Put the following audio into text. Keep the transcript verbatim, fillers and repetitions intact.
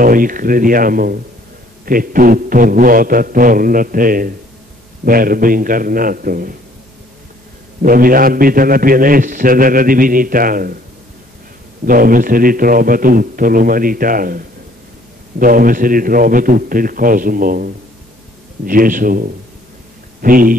Noi crediamo che tutto ruota attorno a te, Verbo incarnato, dove abita la pienezza della divinità, dove si ritrova tutta l'umanità, dove si ritrova tutto il cosmo. Gesù, Figlio.